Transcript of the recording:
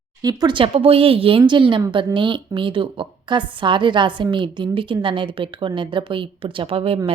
ఇప్పుడు చెప్పబోయే ఏంజల్ నెంబర్ని మీరు ఒక్కసారి రాసి మీ దిండు కింద అనేది పెట్టుకొని నిద్రపోయి ఇప్పుడు చెప్పబోయే.